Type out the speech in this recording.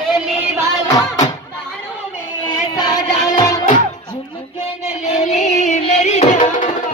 वाला बालों में ऐसा जाला, झुमके ने ले ली मेरी जान।